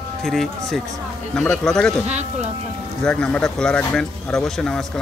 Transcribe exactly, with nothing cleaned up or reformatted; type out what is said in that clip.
three six. নাম্বারটা খোলা থাকে তো? হ্যাঁ, খোলা থাকে। যাক, নাম্বারটা খোলা রাখবেন। আর অবশ্যই নামাজ কালাম।